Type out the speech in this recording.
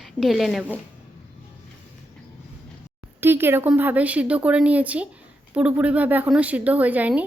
ঢেলে নেব। ঠিক এরকমভাবে সিদ্ধ করে নিয়েছি, পুরোপুরিভাবে এখনও সিদ্ধ হয়ে যায়নি।